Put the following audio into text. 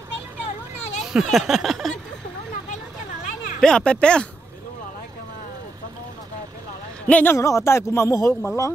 Peb peb peb. Nej nyob saum no qhov tais kuv mam mus hauv kuv mam los.